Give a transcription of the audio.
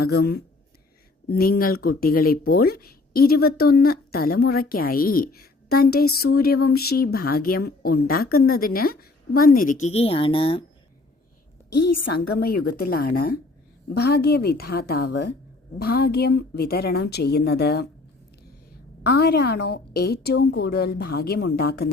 ആകും. നിങ്ങൾ കുട്ടികളിപ്പോൾ 21 തലമുറയ്ക്കായി തന്റെ സൂര്യവംശി ഭാഗ്യം ഉണ്ടാക്കുന്നതിന് വന്നിരിക്കുകയാണ്. ഈ സംഗമയുഗത്തിലാണ് ഭാഗ്യവിധാതാവ് ഭാഗ്യം വിതരണം ചെയ്യുന്നത്. ആരാണോ ഏറ്റവും കൂടുതൽ ഭാഗ്യമുണ്ടാക്കുന്നത്?